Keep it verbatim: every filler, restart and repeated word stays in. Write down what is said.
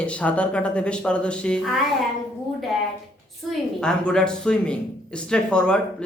সাঁতার কাটাতে বেশ পারদর্শী। I am good at swimming. I am good at swimming. Straight forward.